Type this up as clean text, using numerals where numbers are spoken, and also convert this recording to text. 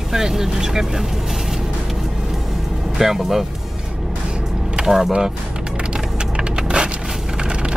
Put it in the description. Down below. Or above.